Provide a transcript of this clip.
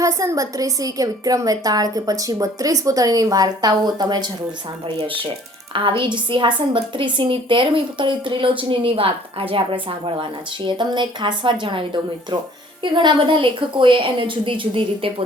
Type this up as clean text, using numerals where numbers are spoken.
સિંહાસન બત્રીસી કે વિક્રમ વેતાળ કે પછી 32 પૂતળીની વાર્તાઓ તમે જરૂર સાંભળી હશે. આવી જ સિંહાસન બત્રીસીની 13મી પૂતળી ત્રિલોચનીની વાત આજે આપણે સાંભળવાના છીએ. તમને એક ખાસ વાત જણાવી દઉં મિત્રો, કે ઘણા બધા લેખકોએ એને જુદી જુદી રીતે.